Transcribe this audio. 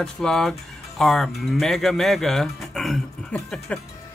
Vlog, our mega, mega.